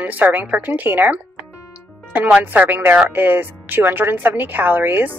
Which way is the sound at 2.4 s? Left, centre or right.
Right.